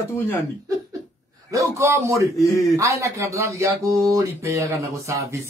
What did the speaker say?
Atunyani. Rĩu Komũ rĩ, arĩ na kandarathi ga kũripeaga na gũservice.